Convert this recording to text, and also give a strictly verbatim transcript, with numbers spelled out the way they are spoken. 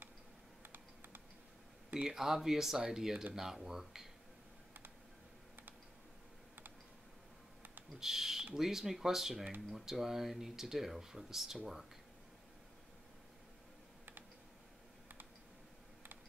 The obvious idea did not work, which leaves me questioning, what do I need to do for this to work?